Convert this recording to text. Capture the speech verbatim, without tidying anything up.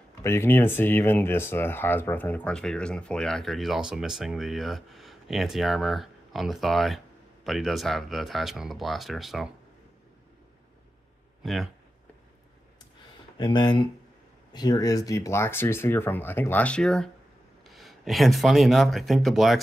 But you can even see even this uh, Hasbro three hundred corners figure isn't fully accurate. He's also missing the uh, anti-armor on the thigh, but he does have the attachment on the blaster, so yeah. And then here is the Black Series figure from, I think, last year. And funny enough, I think the Black